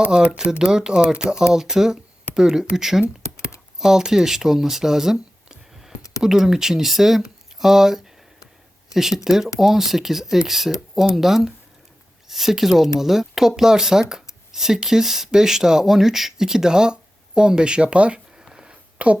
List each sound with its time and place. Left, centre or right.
0.0 s speech: centre
3.2 s computer keyboard: left
3.8 s speech: centre
18.5 s a sound: centre
18.9 s speech: right